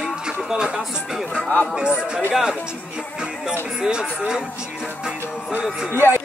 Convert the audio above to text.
E colocar subindo. Ah, pode. Tá ligado? Então, C, C, C, C. E aí?